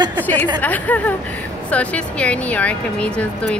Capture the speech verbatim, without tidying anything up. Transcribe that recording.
She's so she's here in New York and me just doing.